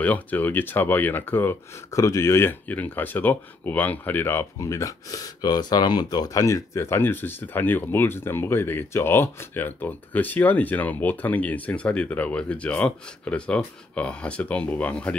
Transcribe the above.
저기 차박이나 크루즈 여행 이런 가셔도 무방하리라 봅니다. 사람은 또 다닐 때 다닐 수 있을 때 다니고 먹을 수 있을 때 먹어야 되겠죠. 예, 또 그 시간이 지나면 못하는 게 인생살이더라고요. 그죠? 그래서 하셔도 무방하리.